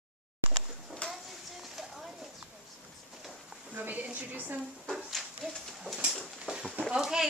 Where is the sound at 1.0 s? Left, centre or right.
Left.